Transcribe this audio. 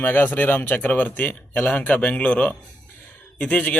Mega Shriram ಚಕ್ರವರ್ತಿ, ಯಲಹಂಕ, ಬೆಂಗಳೂರು. ಇತ್ತೀಚೆಗೆ.